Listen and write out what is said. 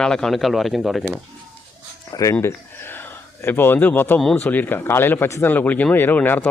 மேலே கணுக்கால் வரைக்கும் துடைக்கணும். 2. இப்போ வந்து மொத்தம் 3 சொல்லியிருக்கேன். காலையில் பச்சை தண்ணியில் குளிக்கணும், இரவு நேரத்தோட.